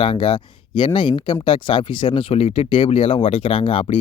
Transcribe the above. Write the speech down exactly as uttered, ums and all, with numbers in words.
என்ன income tax ஆஃபீஸர்னு சொல்லிட்டு table எல்லாம் உடைக்கிறாங்க அப்படி.